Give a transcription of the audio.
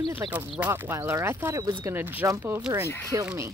Like a Rottweiler. I thought it was going to jump over and kill me.